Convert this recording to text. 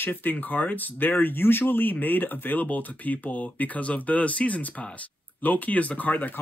Shifting cards, they're usually made available to people because of the Seasons Pass. Loki is the card that